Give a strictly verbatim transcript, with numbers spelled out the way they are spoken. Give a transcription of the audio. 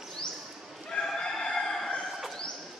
(no speech)